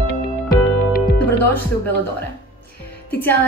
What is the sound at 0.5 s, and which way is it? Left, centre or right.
Music, left.